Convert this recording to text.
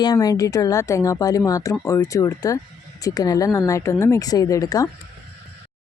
ചെയ്യാൻ വേണ്ടിയിട്ടുള്ള തേങ്ങാപ്പാൽ മാത്രം ഒഴിച്ചു കൊടുത്ത് ചിക്കനെല്ലാം നന്നായിട്ടൊന്ന് മിക്സ് ചെയ്തെടുക്കാം.